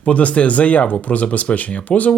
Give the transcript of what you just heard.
Подасте заяву про забезпечення позову.